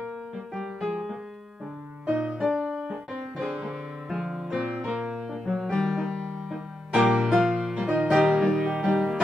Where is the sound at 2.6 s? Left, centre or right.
Centre.